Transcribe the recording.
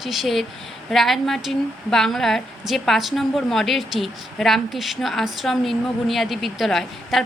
25-এর Rayan Martin বাংলার যে 5 নম্বর মডেলটি রামকৃষ্ণ আশ্রম নিম্ন বুনিয়াদী বিদ্যালয়, তার।